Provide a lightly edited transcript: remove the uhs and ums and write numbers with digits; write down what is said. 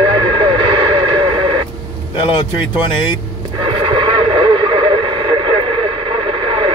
Hello, 328.